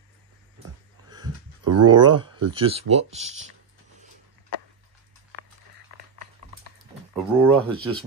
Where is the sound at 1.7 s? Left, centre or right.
Right.